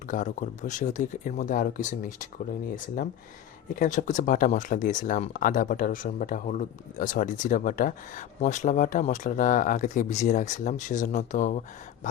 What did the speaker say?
গাঢ় করবো, সেহেতু এর মধ্যে আরও কিছু মিক্সড করে নিয়েছিলাম। এখানে সব কিছু বাটা মশলা দিয়েছিলাম, আদা বাটা, রসুন বাটা, হলুদ, সরি জিরা বাটা, মশলা বাটা। মশলাটা আগে থেকে ভিজিয়ে রাখছিলাম, সেজন্য তো।